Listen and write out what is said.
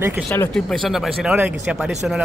Es que ya lo estoy empezando a aparecer ahora de que si aparece o no la